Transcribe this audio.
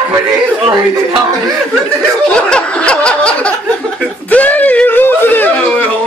Japanese. Oh, he's coming. Daddy, you're losing it.